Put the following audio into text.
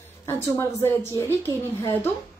هانتوما الغزالات ديالي كاينين هادو.